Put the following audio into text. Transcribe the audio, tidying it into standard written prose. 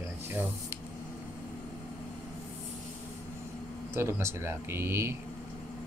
Guys, yo. Tulog na si Lucky.